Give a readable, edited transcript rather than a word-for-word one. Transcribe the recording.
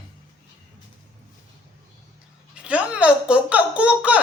Suma kuka kuka.